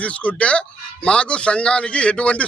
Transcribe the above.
తీసుకుంటే మాకు సంఘానికి ఎటువంటి